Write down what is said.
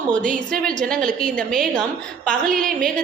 போது இஸ்ரவேல் ஜனங்களுக்கு இந்த மேகம் பகலிலே மேக.